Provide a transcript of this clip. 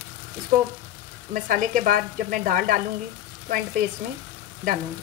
इसको मसाले के बाद जब मैं दाल डालूँगी तो एंड पे इसमें डालूँगी।